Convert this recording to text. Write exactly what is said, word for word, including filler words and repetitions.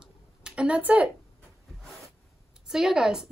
And that's it. So yeah, guys.